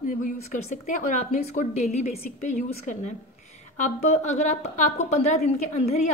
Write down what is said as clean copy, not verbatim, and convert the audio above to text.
वो यूज़ कर सकते हैं और आपने इसको डेली बेसिक पे यूज़ करना है। अब अगर आपको 15 दिन के अंदर ही।